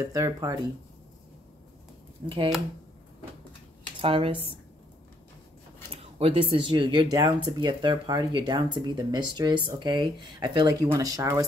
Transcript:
The third party. Okay? Taurus. Or this is you. You're down to be a third party. You're down to be the mistress, okay? I feel like you want to shower.